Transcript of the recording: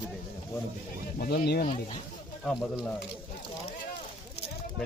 ಮೊದಲು ನೀವೇ ನೋಡಿದ್ರಿ? ಹಾಂ, ಮೊದಲು ನಾನು.